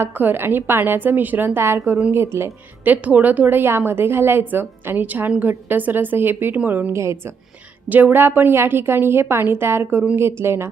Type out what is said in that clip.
साखर आणि पाण्याचं मिश्रण तयार करून घेतलं आहे, ते थोडं थोडं यामध्ये घालायचं आणि छान घट्टसर असं हे पीठ मळून घ्यायचं. जेवढं आपण या ठिकाणी हे पाणी तयार करून घेतलं आहे ना,